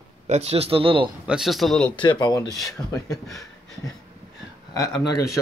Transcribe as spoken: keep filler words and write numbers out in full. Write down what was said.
That's just a little, that's just a little tip I wanted to show you. I, I'm not gonna show.